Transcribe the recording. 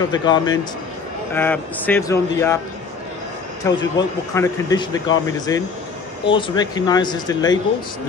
Of the garment, saves it on the app, tells you what kind of condition the garment is in, also recognizes the labels, the